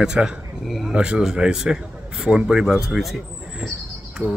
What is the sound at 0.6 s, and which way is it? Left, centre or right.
Speech, centre.